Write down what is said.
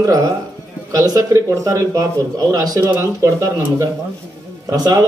ಅಂದ್ರ ಕಲಸಕ್ರಿ ಕೊಡ್ತಾರ ಇಲ್ಲಿ ಪಾಪ, ಅವ್ರ ಆಶೀರ್ವಾದ ಅಂತ ಕೊಡ್ತಾರ ನಮಗ ಪ್ರಸಾದ.